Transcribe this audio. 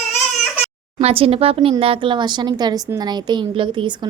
మా చిన్న పాపని ఇందాకలా వర్షానికి తడుస్తుందని అయితే ఇంట్లోకి తీసుకుని.